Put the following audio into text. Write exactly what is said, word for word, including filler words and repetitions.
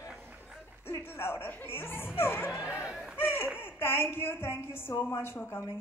Little louder, please. Thank you, thank you so much for coming.